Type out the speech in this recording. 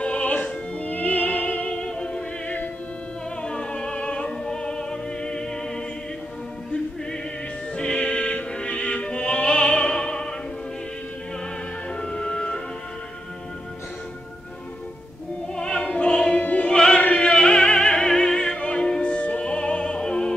Costui Napoli vissi prim'anni miei, quando un guerriero in.